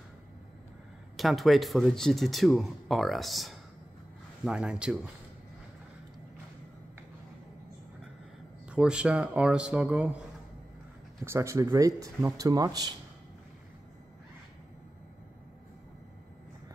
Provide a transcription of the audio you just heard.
Can't wait for the GT2 RS 992. Porsche RS logo looks actually great, not too much.